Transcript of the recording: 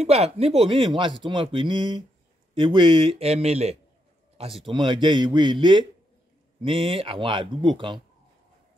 Níbòmíì wọ́n a sì tún máa pè ní ewé ẹmilẹ̀, a sì tún máa jẹ́ ewé ilé ní àwọn àdúgbò kan.